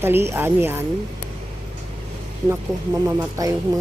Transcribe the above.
Talian yan. Naku, mamamatay yung mga